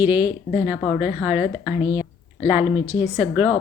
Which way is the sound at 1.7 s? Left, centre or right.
Centre.